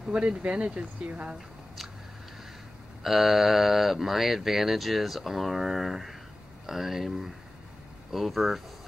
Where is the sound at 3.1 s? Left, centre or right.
Centre.